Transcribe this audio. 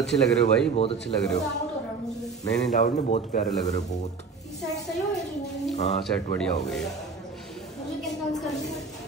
अच्छे लग रहे हो भाई, बहुत अच्छे लग रहे हो। नहीं नहीं, डाउट नहीं, बहुत प्यारे लग रहे हो, बहुत। सेट सही हो गया? हाँ सेट बढ़िया हो गई है। मुझे कैसे डांस करना?